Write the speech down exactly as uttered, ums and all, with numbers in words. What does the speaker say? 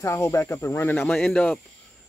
Tahoe back up and running. I'm gonna end up